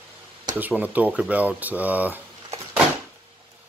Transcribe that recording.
Just want to talk about